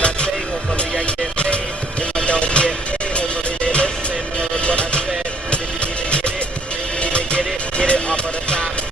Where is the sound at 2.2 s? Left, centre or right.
Left.